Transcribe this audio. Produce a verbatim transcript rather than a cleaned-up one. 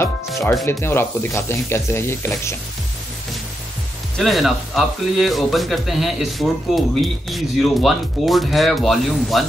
अब स्टार्ट लेते हैं और आपको दिखाते हैं कैसे है ये कलेक्शन। चलें जनाब, आपके लिए ओपन करते हैं इस कोड को। V E zero one code है, वॉल्यूम वन।